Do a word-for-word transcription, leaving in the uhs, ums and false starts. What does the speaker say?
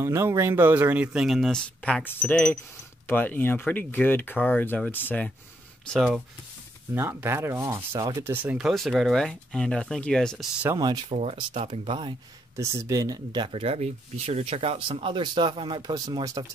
No rainbows or anything in this packs today, but, you know, pretty good cards, I would say. So, not bad at all. So I'll get this thing posted right away, and uh, thank you guys so much for stopping by. This has been Dapper Drabby. Be sure to check out some other stuff. I might post some more stuff.